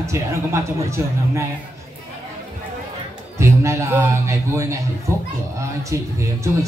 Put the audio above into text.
Chị đã có mặt trong hội trường ngày hôm nay. Thì hôm nay là ngày vui, ngày hạnh phúc của anh chị, thì em chúc anh.